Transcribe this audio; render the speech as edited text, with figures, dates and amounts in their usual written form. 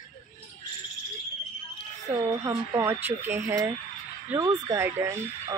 सो हम पहुंच चुके हैं रोज़ गार्डन।